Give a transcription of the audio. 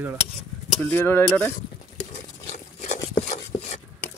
ଚୁଲି ଟିକେ ଢଳେଇଲ ରେ।